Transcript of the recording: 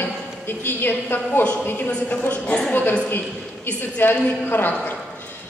Які носять також господарський і соціальний характер.